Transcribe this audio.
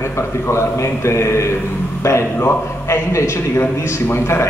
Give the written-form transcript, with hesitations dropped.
È particolarmente bello, è invece di grandissimo interesse.